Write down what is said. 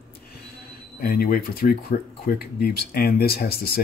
And you wait for 3 quick beeps, and this has to say